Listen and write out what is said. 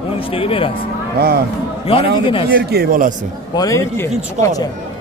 13 taga berasiz. Ha. Yonidagi Erkak bolasi. Bola erkak. Ikkinchi qorin.